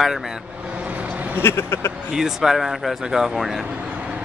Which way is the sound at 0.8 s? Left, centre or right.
Right.